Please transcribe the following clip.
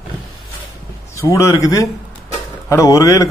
சூடா இருக்குது. அட ஒரு கையில.